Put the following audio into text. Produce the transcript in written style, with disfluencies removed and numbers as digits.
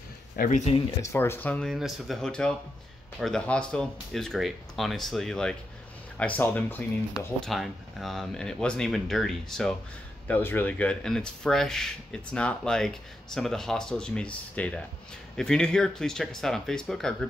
Everything as far as cleanliness of the hotel or the hostel is great. Honestly, like I saw them cleaning the whole time, and it wasn't even dirty. So that was really good. And it's fresh. It's not like some of the hostels you may stayed at. If you're new here, please check us out on Facebook. Our group